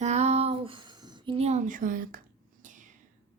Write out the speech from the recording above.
Ya of, yine yanlış oynadık.